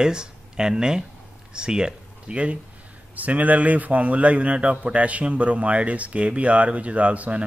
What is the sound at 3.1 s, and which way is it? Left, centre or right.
Speech, right.